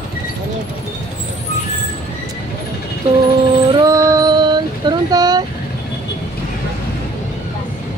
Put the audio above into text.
Turun, turun teh.